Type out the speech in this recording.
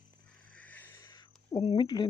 อมมิดเลย